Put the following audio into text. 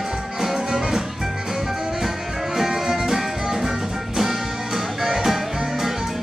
(no speech)